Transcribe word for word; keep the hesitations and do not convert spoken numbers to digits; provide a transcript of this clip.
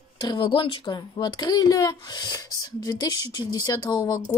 Три вагончика открыли с две тысячи десятого года.